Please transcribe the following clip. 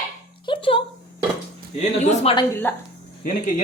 ಕಿರ್ಚು. ಏನದು? ಯೂಸ್ ಮಾಡಂಗಿಲ್ಲ. ಏನಕ್ಕೆ?